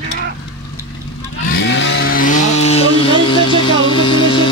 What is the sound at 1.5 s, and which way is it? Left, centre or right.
Vehicle, left.